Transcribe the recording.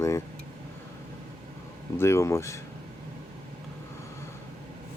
Дивимось.